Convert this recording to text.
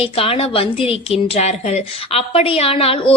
காண வந்திருக்கின்றார்கள். அப்படியானால்.